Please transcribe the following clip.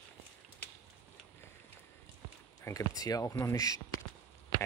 Dann gibt es hier auch noch eine.